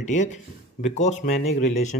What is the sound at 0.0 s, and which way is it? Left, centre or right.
A man's voice, centre.